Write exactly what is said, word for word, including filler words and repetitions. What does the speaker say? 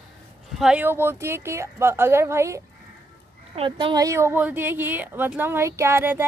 भाई वो बोलती है कि अगर भाई मतलब भाई वो बोलती है कि मतलब भाई क्या रहता है।